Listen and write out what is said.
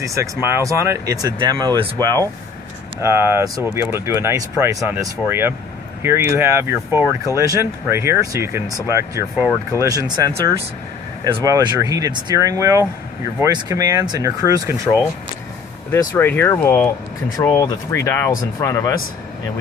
Miles on it. It's a demo as well, so we'll be able to do a nice price on this for you. Here you have your forward collision right here, so you can select your forward collision sensors, as well as your heated steering wheel, your voice commands, and your cruise control. This right here will control the three dials in front of us, and we